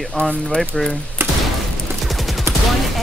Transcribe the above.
On Viper.